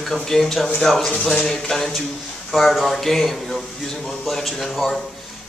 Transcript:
Come game time, but that was the plan they had got into prior to our game, you know, using both Blanchard and Hart.